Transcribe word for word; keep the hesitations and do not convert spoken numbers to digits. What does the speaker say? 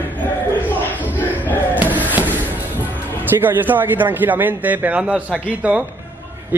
Chicos, yo estaba aquí tranquilamente pegando al saquito.